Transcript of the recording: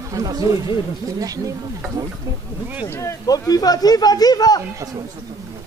Komm tiefer, tiefer, tiefer!